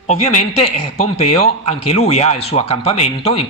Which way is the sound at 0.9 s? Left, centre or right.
Centre.